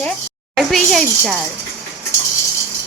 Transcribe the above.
ভয় পেয়ে যায় বিশাল।